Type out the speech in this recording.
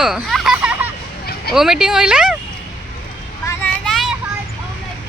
Vomiting होईल. मला नाही होत.